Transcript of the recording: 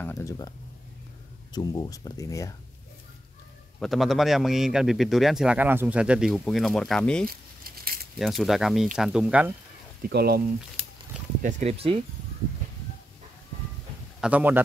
Sangatnya juga jumbo seperti ini ya. Buat teman-teman yang menginginkan bibit durian, silakan langsung saja dihubungi nomor kami yang sudah kami cantumkan di kolom deskripsi, atau mau datang.